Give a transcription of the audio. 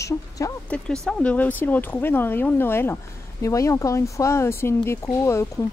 Tiens, peut-être que ça, on devrait aussi le retrouver dans le rayon de Noël. Mais voyez, encore une fois, c'est une déco qu'on